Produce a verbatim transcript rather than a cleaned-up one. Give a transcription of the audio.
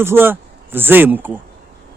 Взимку.